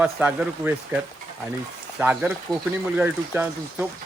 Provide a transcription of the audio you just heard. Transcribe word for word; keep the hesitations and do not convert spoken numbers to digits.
सागर कुवेसकर आणि सागर कोकणी मुलगा YouTube channel तुमचं.